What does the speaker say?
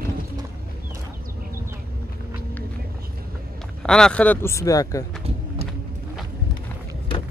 Ана худат усби ака.